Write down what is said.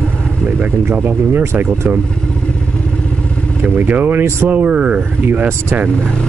Maybe I can drop off my motorcycle to him. Can we go any slower, US 10?